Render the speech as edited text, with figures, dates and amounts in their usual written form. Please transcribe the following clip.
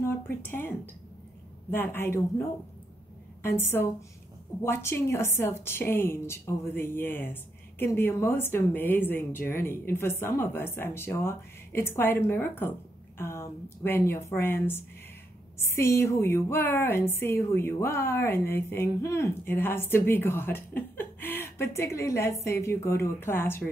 Not pretend that I don't know. And so watching yourself change over the years can be a most amazing journey. And for some of us, I'm sure it's quite a miracle when your friends see who you were and see who you are, and they think, it has to be God. Particularly, let's say if you go to a class